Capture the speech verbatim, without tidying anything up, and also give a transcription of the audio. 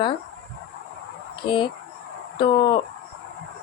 Cake. তো।